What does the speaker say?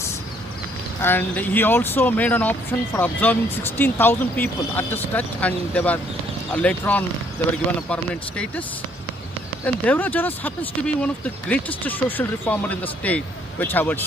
And he also made an option for observing 16,000 people at the stretch, and they were later on they were given a permanent status. Then Devaraj Urs happens to be one of the greatest social reformer in the state, which I would